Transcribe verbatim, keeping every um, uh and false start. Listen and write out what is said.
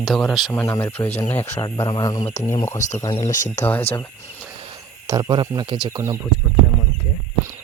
করার সময় নামের প্রয়োজন নেই, একশো আটবার আমার অনুমতি নিয়ে মুখস্থ করে নিলে সিদ্ধ হয়ে যাবে। তারপর আপনাকে যে কোনো ভোজপত্রের মধ্যে।